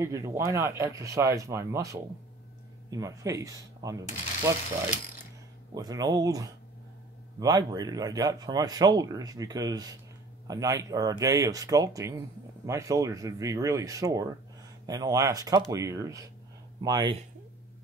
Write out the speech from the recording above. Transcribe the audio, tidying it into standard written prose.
Figured why not exercise my muscle in my face on the left side with an old vibrator that I got for my shoulders, because a night or a day of sculpting, my shoulders would be really sore. And the last couple of years, my